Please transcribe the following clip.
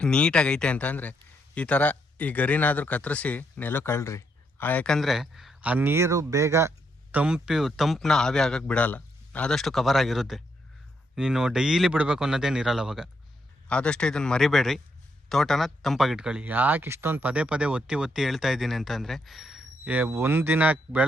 ನೀಟಾಗೈತೆ ಅಂತಂದರೆ ಈ ಥರ ಈ ಗರಿನಾದರೂ ಕತ್ತರಿಸಿ ನೆಲಕ್ಕೆ ಕಳ್ರಿ. ಯಾಕಂದರೆ ಆ ನೀರು ಬೇಗ ತಂಪನ್ನ ಆವಿ ಆಗಕ್ಕೆ ಬಿಡಲ್ಲ, ಆದಷ್ಟು ಕವರಾಗಿರುತ್ತೆ. ನೀನು ಡೈಲಿ ಬಿಡಬೇಕು ಅನ್ನೋದೇನು ಇರಲ್ಲ ಅವಾಗ. ಆದಷ್ಟು ಇದನ್ನು ಮರಿಬೇಡ್ರಿ, ತೋಟನ ತಂಪಾಗಿಟ್ಕೊಳ್ಳಿ. ಯಾಕೆ ಇಷ್ಟೊಂದು ಪದೇ ಪದೇ ಒತ್ತಿ ಒತ್ತಿ ಹೇಳ್ತಾ ಇದ್ದೀನಿ ಅಂತಂದರೆ, ಒಂದಿನ.